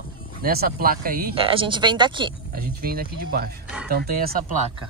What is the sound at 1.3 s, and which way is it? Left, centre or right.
Speech, centre.